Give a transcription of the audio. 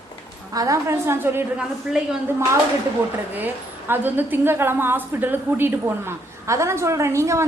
அதான் ஃப்ரெண்ட்ஸ் நான் சொல்லிட்டு இருக்கேன், அந்த பிள்ளைக்கு வந்து மாவு கட்டு போட்டிருக்கு. அது வந்து திங்கக்கிழமை ஹாஸ்பிட்டலுக்கு கூட்டிட்டு போகணுமா. அதான் நான் சொல்றேன், நீங்க.